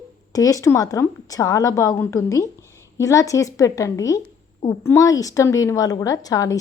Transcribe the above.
Taste మాత్రం చాలా బాగుంటుంది. ఇలా చేసి పెట్టండి. ఉప్మా ఇష్టం లేని వాళ్ళు కూడా చాలా.